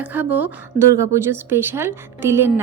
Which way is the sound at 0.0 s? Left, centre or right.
Centre.